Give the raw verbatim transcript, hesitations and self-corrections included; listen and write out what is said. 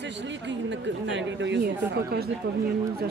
Coś na do Jezusa. Nie, tylko każdy powinien.